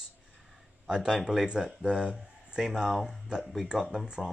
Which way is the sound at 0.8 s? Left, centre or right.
Centre.